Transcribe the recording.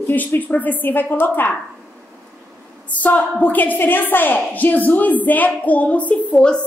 Que o Espírito de Profecia vai colocar. Só porque a diferença é, Jesus é como se fosse